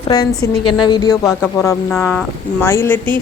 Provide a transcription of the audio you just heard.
Friends, இன்றைக்கி என்ன video பார்க்க போகிறோம்னா மயிலட்டி.